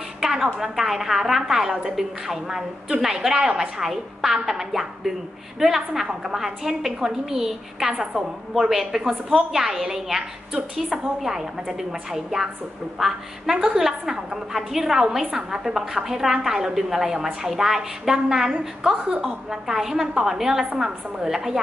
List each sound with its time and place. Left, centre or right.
0.2 s a woman's voice: centre
18.6 s a woman's voice: right